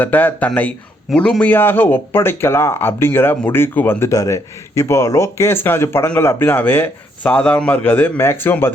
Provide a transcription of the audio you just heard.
தன்னை முழுமையாக ஒப்படைக்கலாம் அப்படிங்கிற முடிவுக்கு வந்துட்டார். இப்போ லோகேஷ் கனகராஜ் படங்கள் அப்படின்னாவே சாதாரணமாக இருக்காது. மேக்ஸிமம்.